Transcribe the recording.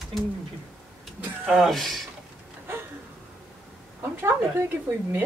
Stinking computer. I'm trying to think if we've missed.